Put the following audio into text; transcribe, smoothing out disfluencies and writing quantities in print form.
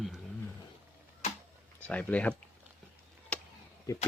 ใส่ไปเลยครับ